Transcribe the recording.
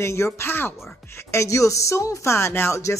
In your power. And you'll soon find out just